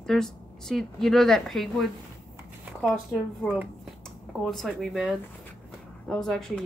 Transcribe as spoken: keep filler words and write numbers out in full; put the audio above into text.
There's, see, you know that penguin costume from Going Slightly Mad? That was actually